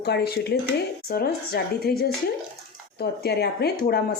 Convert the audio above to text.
ઉકાળીશું એટલે તે સરસ જાડી થઈ જશે. તો અત્યારે આપણે થોડા.